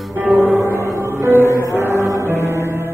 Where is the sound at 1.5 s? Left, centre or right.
Right.